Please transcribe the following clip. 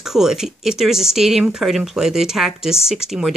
Cool. If there is a stadium card in play, the attack does 60 more